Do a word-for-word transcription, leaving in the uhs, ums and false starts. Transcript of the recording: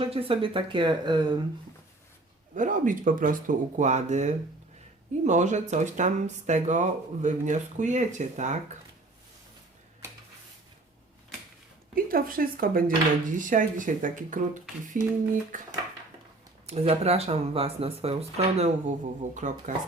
Możecie sobie takie y, robić po prostu układy i może coś tam z tego wywnioskujecie, tak? I to wszystko będzie na dzisiaj. Dzisiaj taki krótki filmik. Zapraszam Was na swoją stronę w w w kropka.